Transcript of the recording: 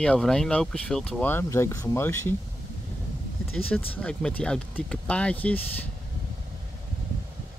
Niet overheen lopen, is veel te warm, zeker voor Motie. Dit is het, ook met die authentieke paadjes.